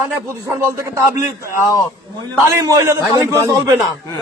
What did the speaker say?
প্রতিষ্ঠান বলতে তালিম মহিলাদের তালিম করে চলবে না।